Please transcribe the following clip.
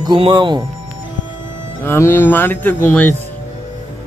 ঘুমাবো, আমি মাটিতে ঘুমাইছি।